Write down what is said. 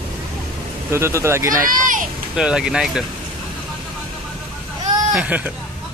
Tuh, tuh, tuh, tuh lagi naik. Tuh lagi naik tuh.